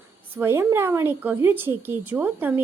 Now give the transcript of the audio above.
સ્વયં રાવણે કહ્યું છે કે જો તમે